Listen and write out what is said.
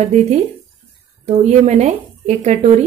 दी थी। तो ये मैंने एक कटोरी।